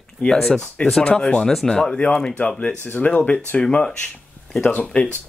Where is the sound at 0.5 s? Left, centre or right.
Centre.